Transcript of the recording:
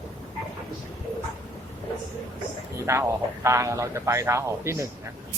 มีทางออกหกทางเราจะไปทางออกที่หนึ่งนะ